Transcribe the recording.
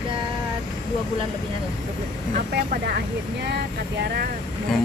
Udah 2 bulan lebihan lah. Apa yang pada akhirnya Kak Tiara?